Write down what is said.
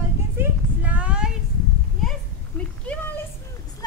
You can see slides. Yes, Mickey वाले.